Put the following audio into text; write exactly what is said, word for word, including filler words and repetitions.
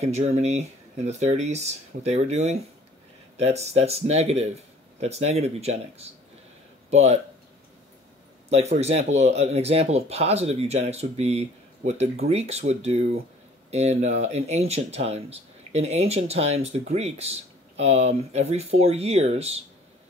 In Germany in the thirties, what they were doing, that's that's negative. That's negative eugenics. But, like, for example, an example of positive eugenics would be what the Greeks would do in uh, in ancient times. In ancient times, the Greeks, um, every four years,